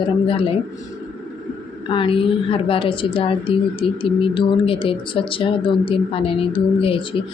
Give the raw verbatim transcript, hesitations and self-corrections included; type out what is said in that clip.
गरम झालं आहे आणि हरभऱ्याची डाळ ती होती ती मी धुवून घेते स्वच्छ, दोन तीन पाण्याने धुवून घ्यायची.